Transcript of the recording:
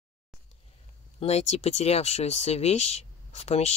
Найти потерявшуюся вещь в помещении.